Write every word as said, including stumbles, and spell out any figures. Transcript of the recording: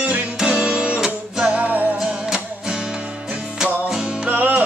Goodbye and fall in love.